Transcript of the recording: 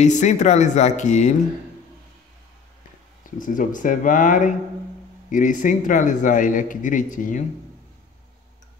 E centralizar aqui ele. Se vocês observarem, irei centralizar ele aqui direitinho.